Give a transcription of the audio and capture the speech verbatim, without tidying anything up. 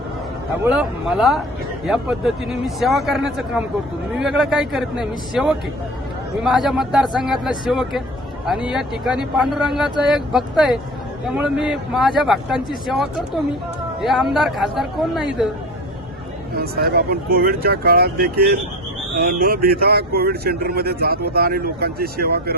त्यामुळं मला या पद्धतीने मी सेवा करण्याचं काम करतो. मी वेगळं काही करत नाही. मी सेवक आहे. मी माझ्या मतदारसंघातला सेवक आहे आणि या ठिकाणी पांडुरंगाचा एक भक्त आहे. त्यामुळे मी माझ्या भक्तांची सेवा करतो. मी हे आमदार खासदार कोण नाही इथं. साहेब, आपण कोविडच्या काळात देखील अ, न भीता कोविड सेंटरमध्ये जात होता आणि लोकांची सेवा करत.